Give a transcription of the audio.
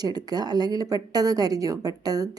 എടുക്കുക. അല്ലെങ്കിൽ പെട്ടെന്ന് കരിഞ്ഞു പോകും, പെട്ടെന്ന്.